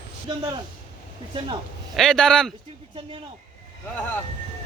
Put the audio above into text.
দুজন দাঁড়ান, পিকচার নাও। এই দাঁড়ান। স্টিল পিকচার নিয়ে নাও।